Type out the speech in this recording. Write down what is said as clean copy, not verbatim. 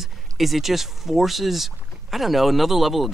is it just forces, I don't know, another level of